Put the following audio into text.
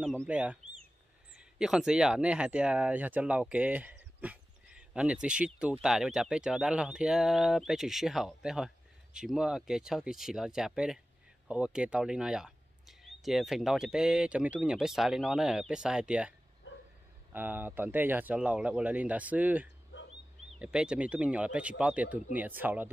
Noj mov nplej. Ib qho ntxiv yom, nej hais tias yog cov laus kev niam txiv sib tu tas ua cas peb cov dab laug thiab peb tseem sib haum, peb ho tsis muaj kev chob kev chim los cas peb ho ua ke tau li no yom. Ces feem ntau ces peb cov me tub me nyuam peb xav li no na, peb xav hais tias tom ntej yog cov laus lawv ua lawv li ntawd xwb, es peb cov me tub me nyuam los peb tsis paub tias tus niam txhaum los tus